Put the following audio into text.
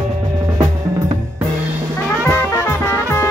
(no speech)